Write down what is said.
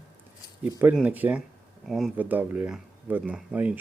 І пильники он видавлює, видно, на іншому.